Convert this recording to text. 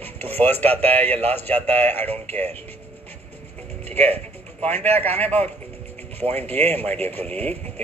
तू फर्स्ट आता है या लास्ट जाता है, I don't care, ठीक है? पॉइंट पे काम है बहुत। पॉइंट ये है my dear colleague.